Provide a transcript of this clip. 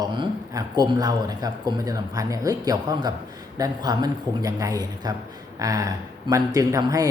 องกรมเรานะครับกรมประชาสัมพันธ์เนี่ยเกี่ยวข้องกับด้านความมั่นคงยังไงนะครับ มันจึงทำให้